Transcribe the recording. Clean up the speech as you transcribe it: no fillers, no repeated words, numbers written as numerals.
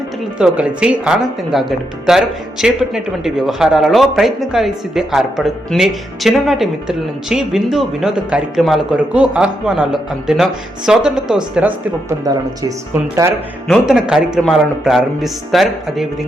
మిత్రులతో కలిసి ఆనందంగా గడుపుతారు. చేపట్టినటువంటి వ్యవహారాలలో ప్రయత్నకారి సిద్ధి ఏర్పడుతుంది. చిన్ననాటి మిత్రుల నుంచి విందు వినోద కార్యక్రమాల కొరకు ఆహ్వానాలు అందున. సోదరులతో స్థిరాస్తి ఒప్పందాలను చేసుకుంటారు. నూతన కార్యక్రమాలను ప్రారంభిస్తారు. అదేవిధంగా.